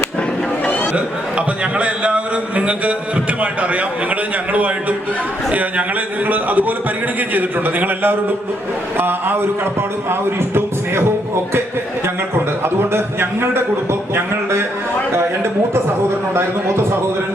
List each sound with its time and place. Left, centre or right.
0.9 s a man's voice: right
12.6 s a man's voice: right